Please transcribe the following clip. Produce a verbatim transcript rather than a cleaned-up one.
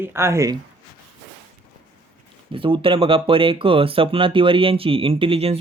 आहे? त्याचं उत्तर आहे बघा पर्याय क, सपना तिवारी यांची इंटेलिजन्स.